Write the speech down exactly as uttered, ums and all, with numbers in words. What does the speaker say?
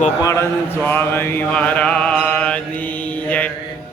ગોપાળાનંદ સ્વામી મહારાજની જય.